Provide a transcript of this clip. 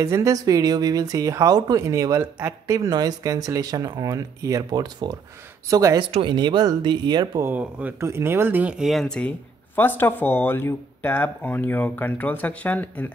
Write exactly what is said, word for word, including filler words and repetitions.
In this video we will see how to enable active noise cancellation on AirPods four. So guys, to enable the AirPod, to enable the A N C, first of all you tap on your control section. In